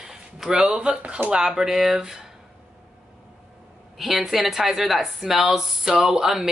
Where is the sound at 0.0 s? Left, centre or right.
Centre.